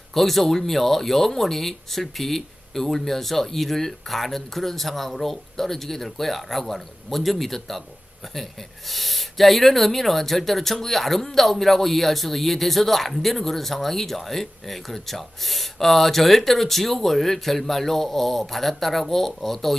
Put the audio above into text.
거기서 울며 영원히 슬피 울면서 이를 가는 그런 상황으로 떨어지게 될 거야 라고 하는 거죠. 먼저 믿었다고. 자, 이런 의미는 절대로 천국의 아름다움이라고 이해할 수도 이해돼서도 안 되는 그런 상황이죠. 예, 그렇죠. 절대로 지옥을 결말로 받았다라고 또.